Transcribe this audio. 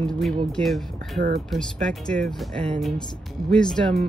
We will give her perspective and wisdom.